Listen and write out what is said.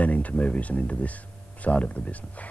Then into movies and into this side of the business.